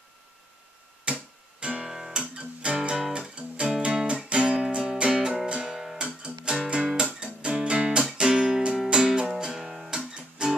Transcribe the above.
(no speech)